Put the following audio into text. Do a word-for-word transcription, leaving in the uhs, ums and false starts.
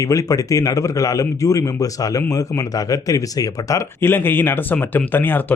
வெளிப்படுத்தி நடுவர்களாலும் ஜூரி மெம்பர்ஸாலும் ஏகமனதாக தெரிவு செய்யப்பட்டார். இலங்கையின் அரச மற்றும் தனியார்.